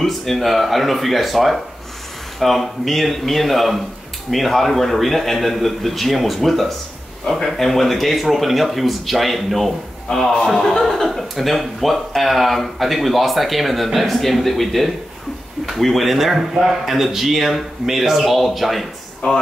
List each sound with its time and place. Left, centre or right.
0.0 s a man's voice: centre
19.2 s speech: left